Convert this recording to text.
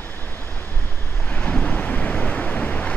(no speech)